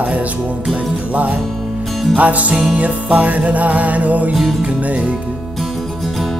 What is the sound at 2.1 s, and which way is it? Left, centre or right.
Music, right.